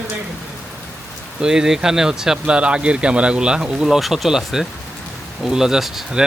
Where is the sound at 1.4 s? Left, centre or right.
Centre.